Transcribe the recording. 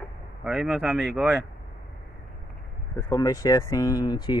Aí, meus amigos, olha. Se for mexer assim em